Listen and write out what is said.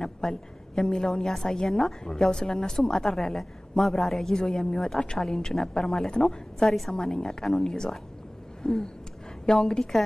ይገነባል የሚለውን ያሳየና ያው ስለነሱም አጠር ያለ ማብራሪያ ይዞ የሚወጣ challenge ነበር ማለት ነው። ዛሬ 80ኛ ቀኑን ይዟል። ያው እንግዲህ።